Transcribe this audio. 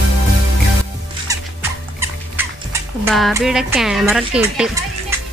ബാബിയുടെ camera കേട്ട്.